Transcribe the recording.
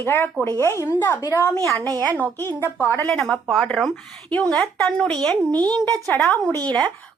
திகழக்கூடிய இந்த அபிராமி அன்னையை நோக்கி இந்த பாடலை நம்ம பாடுறோம். இவங்க தன்னுடைய நீண்ட சடாமுடியில